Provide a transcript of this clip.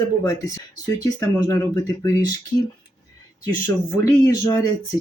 Забувайтеся, з цього тіста можна робити пиріжки, ті, що в олії жаряться.